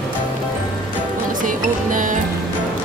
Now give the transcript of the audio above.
Kung isa yung opener.